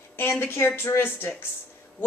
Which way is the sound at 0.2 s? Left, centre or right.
Left.